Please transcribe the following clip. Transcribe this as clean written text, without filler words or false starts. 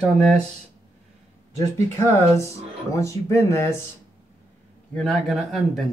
On this, just because once you bend this, you're not going to unbend